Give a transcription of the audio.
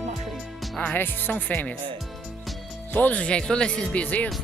Macho aí. A resto são fêmeas. É. Todos, gente, todos esses bezerros.